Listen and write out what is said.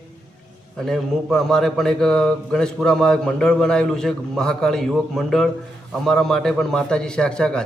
અને હું પણ, અમારે પણ એક ગણેશપુરામાં એક મંડળ બનાવેલું છે, મહાકાળી યુવક મંડળ. અમારા માટે પણ માતાજી સાક્ષાત.